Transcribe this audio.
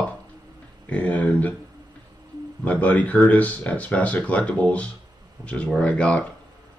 And my buddy Curtis at Spastic Collectibles, which is where I got